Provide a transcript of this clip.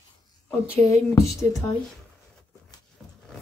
Okey, müthiş detay.